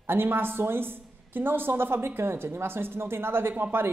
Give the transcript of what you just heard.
Animações que não são da fabricante, animações que não tem nada a ver com o aparelho.